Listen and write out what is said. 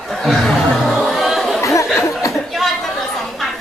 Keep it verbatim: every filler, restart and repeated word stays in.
ยอดจะเหลือสองพัน